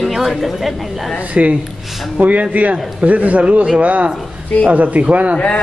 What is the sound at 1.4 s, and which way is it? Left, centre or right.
A man's voice, right.